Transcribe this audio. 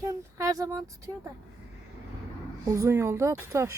Her zaman tutuyor da. Uzun yolda tutar.